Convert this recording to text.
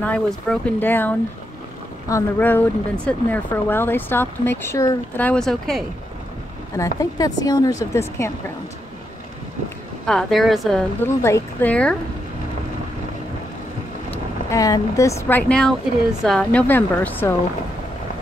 I was broken down on the road and been sitting there for a while, they stopped to make sure that I was okay. And I think that's the owners of this campground. There is a little lake there. And this, right now, it is November, so